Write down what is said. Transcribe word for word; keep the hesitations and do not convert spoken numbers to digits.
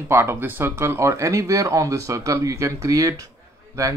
Part of this circle or anywhere on this circle, you can create the angle.